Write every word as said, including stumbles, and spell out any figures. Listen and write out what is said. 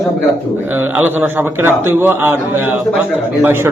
সাপেক্ষে রাখতে হবে। আহ, আলোচনা সাপেক্ষে রাখতে হইব। আর বাইশশো। বাইশশো।